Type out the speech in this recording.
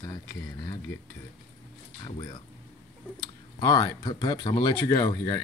I can. I'll get to it. I will. All right, pup-pups, I'm going to let you go. You got